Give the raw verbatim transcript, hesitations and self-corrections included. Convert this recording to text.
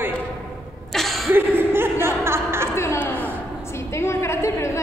No, esto no, no, no. Sí, tengo más carácter, pero.